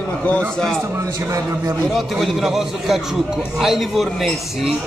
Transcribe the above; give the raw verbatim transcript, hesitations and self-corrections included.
Una cosa, Però questo me lo dice meglio il mio amico. Però ti voglio dire una cosa sul cacciucco. Ai livornesi.